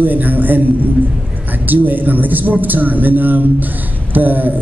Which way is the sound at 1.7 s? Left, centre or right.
Right.